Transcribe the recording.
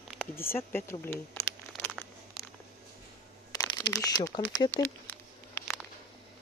55 рублей. Еще конфеты.